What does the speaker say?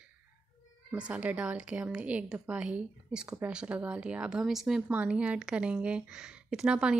मसाले डाल के हमने एक दफ़ा ही इसको प्रेशर लगा लिया। अब हम इसमें पानी ऐड करेंगे। इतना पानी।